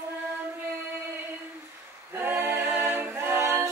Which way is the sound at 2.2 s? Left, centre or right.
Right.